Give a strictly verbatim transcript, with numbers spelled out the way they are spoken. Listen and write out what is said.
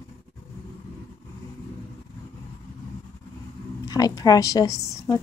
Hi, Precious. Look.